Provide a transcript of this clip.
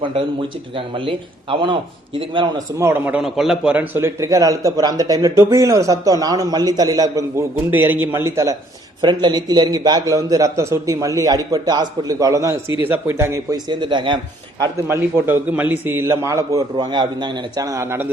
பண்றதுன்னு முழிச்சிட்டு இருக்காங்க மல்லி. அவனும் இதுக்கு மேல உன்னை சும்மா விட மாட்டேன், உன்னை கொல்ல போறேன்னு சொல்லி ட்ரிகர் அழுத்த போற அந்த டைம்ல டுபின்னு ஒரு சத்தம். நானும் மல்லி தலையில குண்டு இறங்கி மல்லி தலை ஃப்ரண்ட்ல நெத்தியில இறங்கி பேக்ல வந்து ரத்தம் சொட்டி மல்லி அடிபட்டு ஹாஸ்பிட்டலுக்கு அவ்வளவுதான் சீரியஸா போயிட்டாங்க, போய் சேர்ந்துட்டாங்க. அடுத்து மல்லி போட்டோவுக்கு மல்லி சீரியல்ல மாலை போட்டுருவாங்க அப்படின்னு தான் நினைச்சேன். நடந்தது.